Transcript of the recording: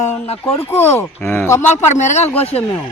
నా కొడుకు కొమ్మలపాడు మిరగాలు కోసాం మేము.